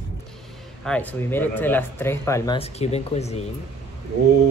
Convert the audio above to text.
Alright, so we made it to Las Tres Palmas Cuban Cuisine.